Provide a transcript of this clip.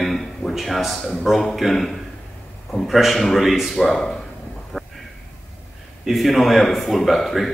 Which has a broken compression release valve. If you know you have a full battery,